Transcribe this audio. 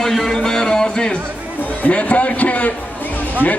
Yorulmaya razıyız. Yeter ki.